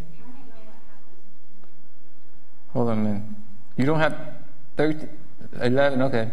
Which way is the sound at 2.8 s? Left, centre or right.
Left.